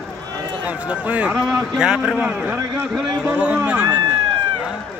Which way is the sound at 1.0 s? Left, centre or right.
Centre.